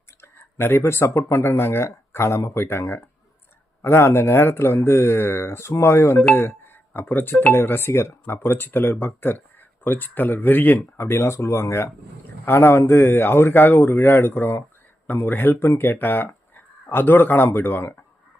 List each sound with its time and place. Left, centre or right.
0.8 s speech: left
6.3 s music: left
7.0 s speech: left
8.4 s speech: left
10.9 s speech: left